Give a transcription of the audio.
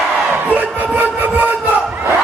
Будьмо, будьмо, будьмо!